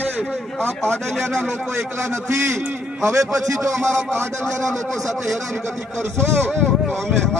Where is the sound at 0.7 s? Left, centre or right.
Right.